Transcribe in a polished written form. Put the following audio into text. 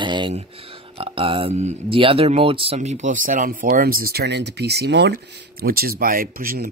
The other mode some people have said on forums is turn into PC mode, which is by pushing the